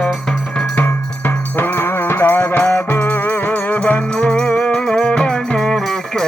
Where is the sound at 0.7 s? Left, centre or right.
Left.